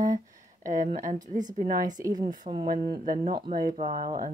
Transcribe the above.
there. And these would be nice even from when they're not mobile.